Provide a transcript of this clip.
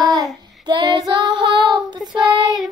There's a hope that's waiting.